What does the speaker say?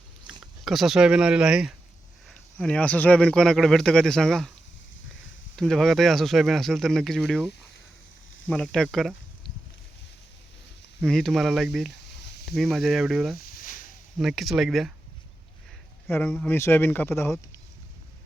कसा सोयाबीन आलेला आहे आणि असं सोयाबीन कोणाकडे भेटतं का ते सांगा. तुमच्या भागातही असं सोयाबीन असेल तर नक्कीच व्हिडिओ मला टॅग करा, मीही तुम्हाला लाईक देईल. तुम्ही माझ्या या व्हिडिओला नक्कीच लाईक द्या, कारण आम्ही सोयाबीन कापत आहोत.